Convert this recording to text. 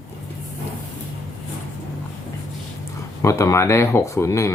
งวดต่อมาได้601